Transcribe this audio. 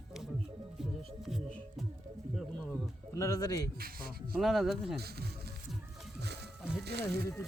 28, 29, 30, 15,000। 15,000ই। 15,000 দিছেন। আমি হিট না হিট।